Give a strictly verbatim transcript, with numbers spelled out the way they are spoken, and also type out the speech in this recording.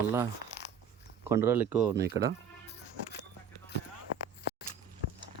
వల్ల కొండరాళ్ళు ఎక్కువ ఉన్నాయి ఇక్కడ.